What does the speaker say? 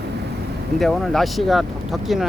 근데 오늘 날씨가 덥기는.